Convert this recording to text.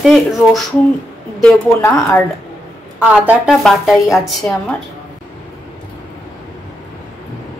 রসুন দেব না, আর আদাটা বাটাই আছে আমার।